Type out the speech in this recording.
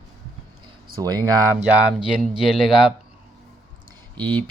สวยงามยามเย็นๆเลยครับ EP